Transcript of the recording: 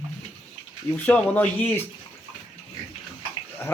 І все, воно їсть.